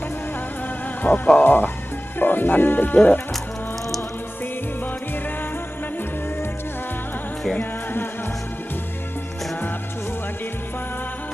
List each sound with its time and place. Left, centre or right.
1.0 s speech: left
7.5 s music: left